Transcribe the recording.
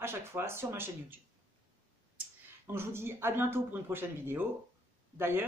à chaque fois sur ma chaîne YouTube. Donc je vous dis à bientôt pour une prochaine vidéo. D'ailleurs,